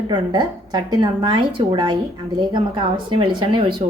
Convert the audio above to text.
ചട്ടി നന്നായി ചൂടായി. അതിലേക്ക് നമുക്ക് ആവശ്യത്തിന് വെളിച്ചെണ്ണ ഒഴിച്ചു.